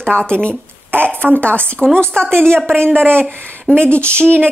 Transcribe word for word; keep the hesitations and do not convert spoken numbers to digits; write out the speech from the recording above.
Ascoltatemi, è fantastico, non state lì a prendere medicine.